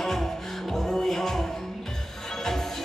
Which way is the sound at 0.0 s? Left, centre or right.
Centre.